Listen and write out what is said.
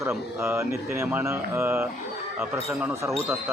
नित्यनियमानं प्रसंगानुसार होत असतात.